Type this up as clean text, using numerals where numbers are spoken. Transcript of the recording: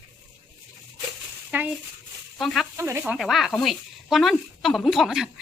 ใจ กองทัพต้องเดินด้วยท้องแต่ว่าของมุ้ยก่อนนอนต้องบำรุงท้องนะจ๊ะ